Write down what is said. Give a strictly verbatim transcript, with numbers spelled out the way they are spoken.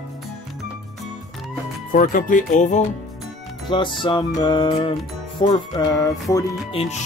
For a complete oval, plus some uh, four, uh, forty inch.